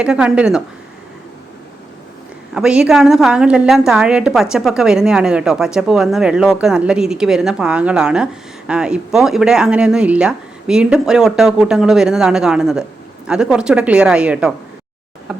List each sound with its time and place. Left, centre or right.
0.0 s a woman's voice: centre
2.6 s a woman's voice: centre
15.3 s a sound: centre